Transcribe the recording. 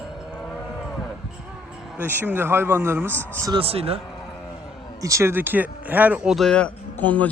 Ve şimdi hayvanlarımız sırasıyla içerideki her odaya konulacak.